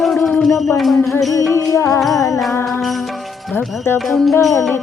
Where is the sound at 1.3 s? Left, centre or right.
Left.